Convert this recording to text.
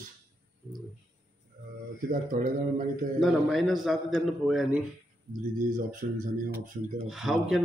कित्याक थोडे जाण मागीर ते ना ना, मायनस जाता तेन्ना पळोवया न्ही. ब्रिजीस ऑप्शन्स आनी ऑप्शन ते. How can.